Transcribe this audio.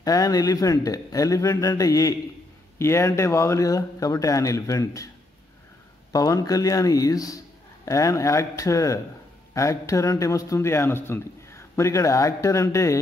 An elephant, elephant అంటే ఏ, ఏ అంటే vowel కదా, కాబట్టి an elephant. Pawan Kalyan is an actor. Actor అంటే ఏమొస్తుంది? యాన్ వస్తుంది. మరి ఇక్కడ యాక్టర్ అంటే